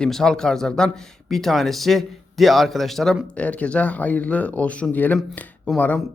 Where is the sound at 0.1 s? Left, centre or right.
Centre.